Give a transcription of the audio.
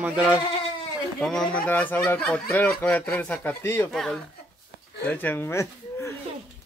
Vamos a mandar a Saúl al potrero que voy a traer zacatillo para que le echen.